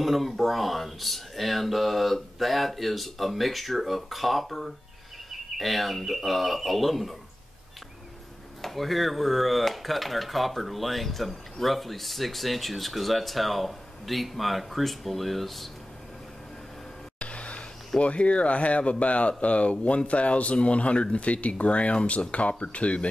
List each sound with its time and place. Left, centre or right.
0.0 s speech: centre
5.6 s speech: centre
8.6 s speech: centre
17.2 s a sound: left
18.0 s speech: left